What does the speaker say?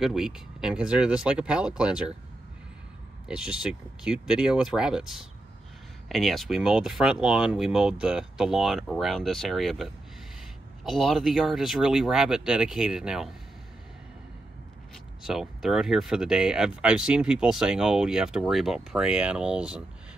Good week and consider this like a palate cleanser. It's just a cute video with rabbits. And yes, we mowed the front lawn, we mowed the lawn around this area, but a lot of the yard is really rabbit dedicated now. So they're out here for the day. I've seen people saying, oh, you have to worry about prey animals and